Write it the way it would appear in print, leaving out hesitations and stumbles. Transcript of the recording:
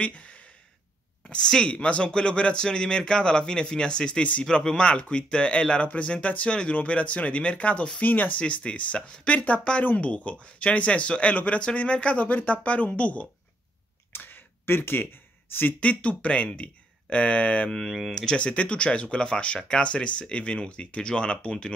Sì, ma sono quelle operazioni di mercato alla fine fine a se stessi. Proprio Malcuit è la rappresentazione di un'operazione di mercato fine a se stessa, per tappare un buco. Cioè, nel senso, è l'operazione di mercato per tappare un buco. Perché se te tu prendi, cioè se te tu c'hai su quella fascia Caceres e Venuti, che giocano appunto in